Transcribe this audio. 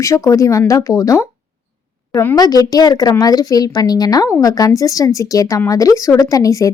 நிமிஷம் கொதி வந்தால் போதும். ரொம்ப கெட்டியாக இருக்கிற மாதிரி ஃபீல் பண்ணிங்கன்னா உங்கள் கன்சிஸ்டன்சிக்கு ஏற்ற மாதிரி சுடு தண்ணி சேர்த்து.